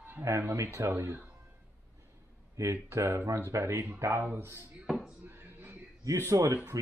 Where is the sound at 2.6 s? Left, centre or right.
Right.